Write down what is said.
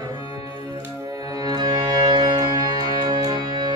(no speech)